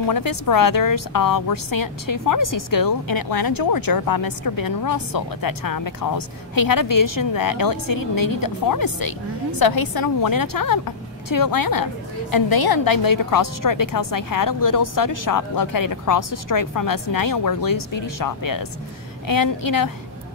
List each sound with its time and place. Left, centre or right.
0.0 s speech: left